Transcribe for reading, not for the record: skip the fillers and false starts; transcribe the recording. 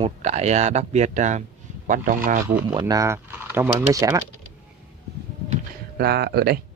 Một cái đặc biệt quan trọng Vũ muốn cho mọi người xem á, là ở đây.